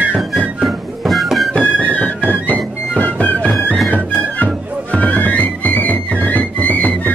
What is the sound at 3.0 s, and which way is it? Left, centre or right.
Music, centre.